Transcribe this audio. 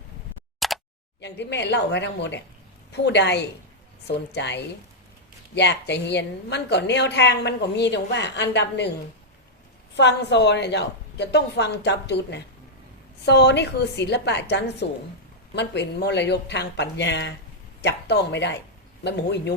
อย่างตี้แม่เล่ามาทั้งหมดเนี่ย ผู้ใดสนใจ๋ อยากจะเฮียน มันก็แนวทางมันก็มีตรงว่า อันดับนึ่ง ฟังซอเนี่ยเจ้า จะต้องฟังจับจุดนะ ซอนี่คือศิลปะจั๊นสูง มันเป๋นมรดกทางปัญญา จับต้องไม่ได้ มันบ่ฮู้ยุ